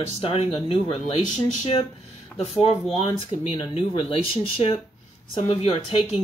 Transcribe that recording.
Starting a new relationship. The Four of Wands could mean a new relationship. Some of you are taking